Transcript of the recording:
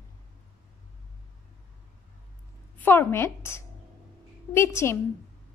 Format Bichim.